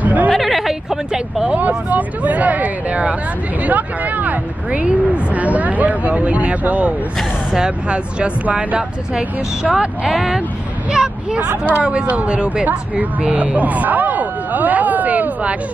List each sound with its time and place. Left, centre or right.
0.0 s hubbub: right
0.3 s a sound: centre
1.5 s speech: right; by 10.4 s centre
10.9 s a sound: centre
11.8 s speech: right
12.6 s vehicle: right